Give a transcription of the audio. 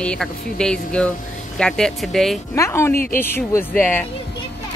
Like a few days ago. Got that today. My only issue was that.